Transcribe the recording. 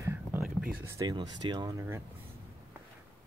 Like a piece of stainless steel under it.